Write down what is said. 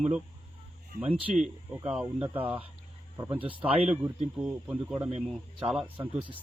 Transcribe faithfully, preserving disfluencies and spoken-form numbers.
మంచి ఒక ఉన్నత ప్రపంచ స్థాయిలో గుర్తింపు పొందుకోవడం మేము చాలా సంతోషిస్తాం.